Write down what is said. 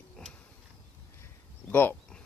5。